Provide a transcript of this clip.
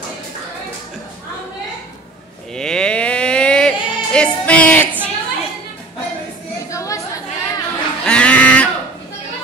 Eh, speech! Ah!